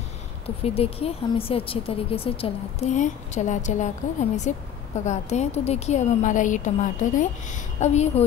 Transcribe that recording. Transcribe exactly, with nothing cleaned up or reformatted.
तो फिर देखिए हम इसे अच्छे तरीके से चलाते हैं, चला चला कर हम इसे पकाते हैं। तो देखिए अब हमारा ये टमाटर है, अब ये हो।